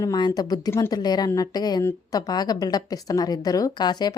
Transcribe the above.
మా అంత బుద్ధిమంతులు లేరు అన్నట్టుగా ఎంత బాగా బిల్డప్ ఇస్తున్నారు ఇద్దరు. కాసేపు.